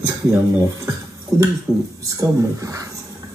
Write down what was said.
やんなかった。これでもそう、スカンマ。